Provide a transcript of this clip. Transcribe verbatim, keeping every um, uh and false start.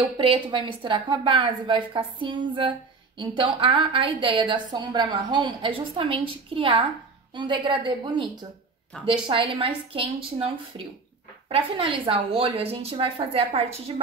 O preto vai misturar com a base, vai ficar cinza. Então, a, a ideia da sombra marrom é justamente criar um degradê bonito. Tá. Deixar ele mais quente, não frio. Pra finalizar o olho, a gente vai fazer a parte de baixo.